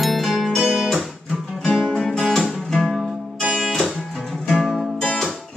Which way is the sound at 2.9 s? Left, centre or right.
Centre.